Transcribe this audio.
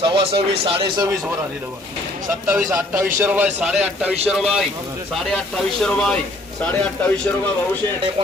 26.25, 26.5 वर आली. 27, 2800 रुपये, 2850 रुपये, 2850 रुपये, 2850 रुपये भाऊशे.